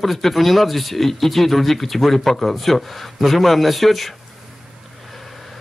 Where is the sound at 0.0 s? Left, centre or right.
Centre.